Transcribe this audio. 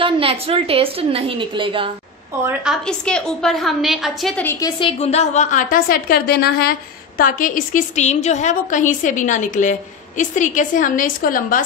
Natural taste नहीं निकलेगा। और अब इसके ऊपर हमने अच्छे तरीके से गूंदा हुआ आटा सेट कर देना है ताकि इसकी स्टीम जो है वो कहीं से भी ना निकले। इस तरीके से हमने इसको लंबा।